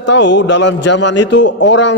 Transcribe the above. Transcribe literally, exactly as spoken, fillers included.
Tahu dalam zaman itu orang.